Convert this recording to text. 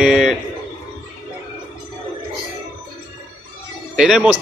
Tenemos